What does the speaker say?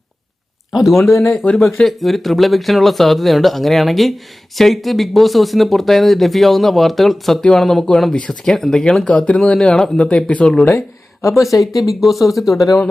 അതുകൊണ്ട് തന്നെ ഒരു പക്ഷേ ഒരു ത്രിപിൾ എവിക്ഷനുള്ള സാധ്യതയുണ്ട്. അങ്ങനെയാണെങ്കിൽ ശൈത്യ ബിഗ് ബോസ് ഹൗസിൽ നിന്ന് പുറത്തായത് ലഭ്യമാവുന്ന വാർത്തകൾ സത്യമാണെന്ന് നമുക്ക് വേണം വിശ്വസിക്കാൻ. എന്തൊക്കെയാണ് കാത്തിരുന്ന് തന്നെ കാണാം ഇന്നത്തെ എപ്പിസോഡിലൂടെ. അപ്പോൾ ശൈത്യ ബിഗ് ബോസ് ഹൗസിൽ തുടരണം.